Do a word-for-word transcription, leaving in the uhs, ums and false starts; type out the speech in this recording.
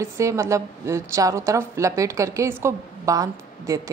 से मतलब चारों तरफ लपेट करके इसको बांध देते।